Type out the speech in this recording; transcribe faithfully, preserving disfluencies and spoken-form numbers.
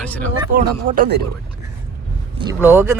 പോണ ഫോട്ടോ തരുമോ ഈ വ്ളോഗ്?